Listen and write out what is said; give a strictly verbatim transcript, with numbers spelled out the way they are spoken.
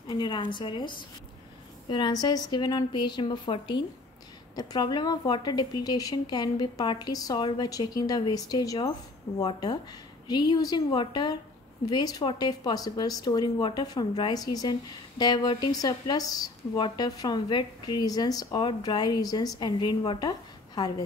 And your answer is, your answer is given on page number fourteen. The problem of water depletion can be partly solved by checking the wastage of water, reusing water, waste water if possible, storing water from dry season, diverting surplus water from wet regions or dry regions, and rainwater harvesting.